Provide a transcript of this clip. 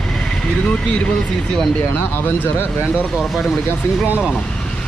220 cc വണ്ടിയാണ് avenger. വേണ്ടവർക്ക് ഉറപ്പായിട്ടും വിളിക്കാം. സിംഗിൾ ഓണറാണോ?